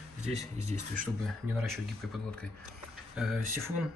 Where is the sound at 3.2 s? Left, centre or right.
Centre.